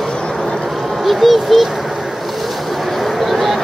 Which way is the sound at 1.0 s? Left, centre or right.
Centre.